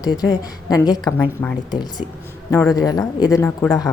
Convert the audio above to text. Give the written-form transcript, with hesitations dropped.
ಗೊತ್ತಿದ್ದರೆ ನನಗೆ ಕಮೆಂಟ್ ಮಾಡಿ ತಿಳಿಸಿ. ನೋಡಿದ್ರಿ ಅಲ್ಲ, ಇದನ್ನು ಕೂಡ.